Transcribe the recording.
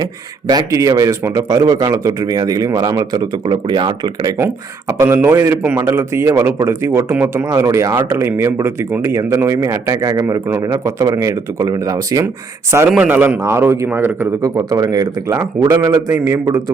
Bacteria, virus போன்ற பருவகால தொற்று வியாதிகளையும் வராமல் தடுத்துக் கொள்ளக்கூடிய ஆற்றல் கிடைக்கும். அப்போ அந்த நோய் எதிர்ப்பு மண்டலத்தையே வலுப்படுத்தி ஒட்டுமொத்தமாக அதனுடைய ஆற்றலை மேம்படுத்தி கொண்டு எந்த நோயுமே அட்டாக் ஆகாமல் இருக்கணும் அப்படின்னா கொத்தவரங்காய் எடுத்துக்கொள்ள வேண்டியது அவசியம். சரும நலன் ஆரோக்கியமாக இருக்கிறதுக்கு கொத்தவரங்காய் எடுத்துக்கலாம். உடல் நலத்தை மேம்படுத்துவதற்கு.